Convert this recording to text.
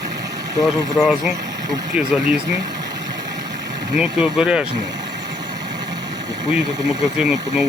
Кажу зразу, трубки залізні, гнути обережно. Бо поїдете до магазину по нову.